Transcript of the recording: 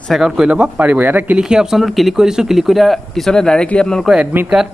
Check out কৰি ল'ব পাৰিব। ইয়াতে ক্লিক সেই অপশ্যনটোত ক্লিক কৰি দিছোঁ। ক্লিক কৰি দিয়াৰ পিছতে ডাইৰেক্টলি আপোনালোকৰ এডমিট কাৰ্ড।